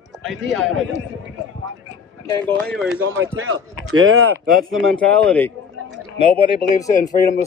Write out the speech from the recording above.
ID, I can't go anywhere. He's on my tail. Yeah, that's the mentality. Nobody believes in freedom of